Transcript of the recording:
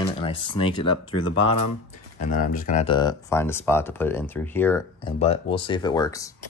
And I snaked it up through the bottom, and then I'm just gonna have to find a spot to put it in through here, but we'll see if it works.